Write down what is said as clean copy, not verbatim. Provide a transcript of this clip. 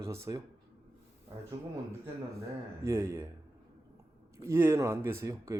오셨어요? 아, 조금은 느꼈는데. 예, 예. 이해는 안 되세요? 그